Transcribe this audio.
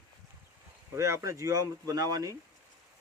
હવે આપણે જીવામૃત બનાવવાની.